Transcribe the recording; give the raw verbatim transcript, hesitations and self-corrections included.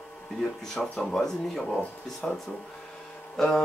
Wie die das geschafft haben, weiß ich nicht, aber ist halt so.